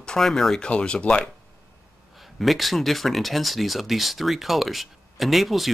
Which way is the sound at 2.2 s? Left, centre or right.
Centre.